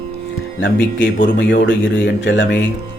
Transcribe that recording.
நம்பிக்கை பொறுமையோடு இரு என் செல்லமே.